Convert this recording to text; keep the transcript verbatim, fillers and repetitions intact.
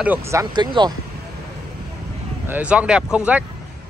Được dán kính rồi. Đấy, gioăng đẹp không rách.